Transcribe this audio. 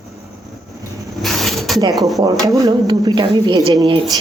দেখো পরোটাগুলো দু পিঠ আমি ভেজে নিয়েছি।